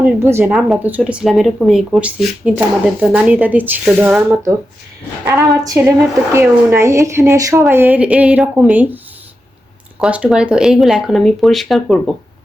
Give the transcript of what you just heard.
বুঝে না, আমরা তো ছোটো ছিলাম এরকমই করছি, কিন্তু আমাদের তো নানি দাদি ছিল ধরার মতো। আর আমার ছেলে মেয়ের তো কেউ নাই এখানে, সবাই এইরকমই কষ্ট করে। তো এইগুলো এখন আমি পরিষ্কার করব।